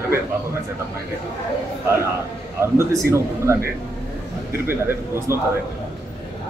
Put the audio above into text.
Performance అయితే అమ్మాయి. Arundhati scene ఒకటి ఉందండి, అదిరిపోయింది. అదే గూస్ బంప్స్ అదే.